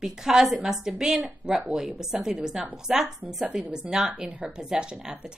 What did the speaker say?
Because it must have been ra'ui. It was something that was not muchzak and something that was not in her possession at the time.